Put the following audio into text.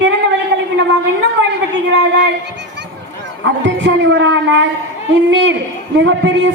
திறந்த வழி கழிப்பிடமாக இன்னும் பயன்படுத்துகிறார்கள். Addiction, Your Honor. இந்நீர் மிகப்பெரிய.